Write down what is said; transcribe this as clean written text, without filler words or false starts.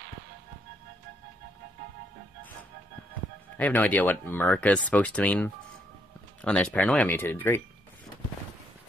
I have no idea what Murica is supposed to mean. Oh, and there's Paranoia mutated. Great.